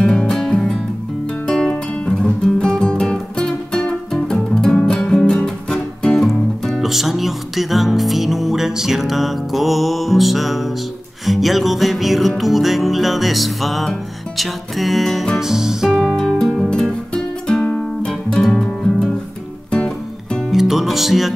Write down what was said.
Los años te dan finura en ciertas cosas y algo de virtud en la desfachatez. Esto no sea.